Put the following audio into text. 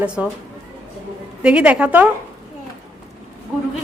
দেখি দেখা তো।